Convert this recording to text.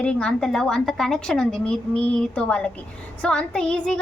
అంత లవ్, అంత కనెక్షన్ ఉంది మీతో వాళ్ళకి. సో అంత ఈజీగా.